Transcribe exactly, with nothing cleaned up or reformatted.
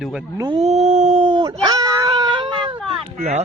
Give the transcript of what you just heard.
ดูกันนู่น เดี๋ยวรอให้มันมาก่อนนะ เหรอ